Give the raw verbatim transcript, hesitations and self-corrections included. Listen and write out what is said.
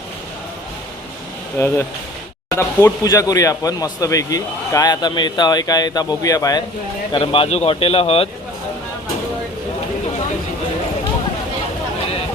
तर आता पोट पूजा करूया आपण मस्तपैकी. काय आता मिळता हय, काय येता बघूया बाहेर, कारण बाजूक हॉटेल हत.